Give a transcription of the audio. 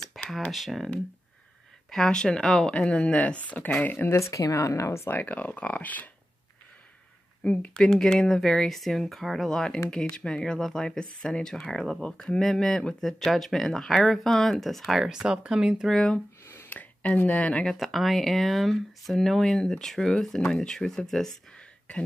Passion. Passion. Oh, and then this. Okay. And this came out and I was like, oh gosh. I've been getting the very soon card a lot. Engagement. Your love life is ascending to a higher level of commitment with the Judgment and the Hierophant, this higher self coming through. And then I got the I am. So knowing the truth and knowing the truth of this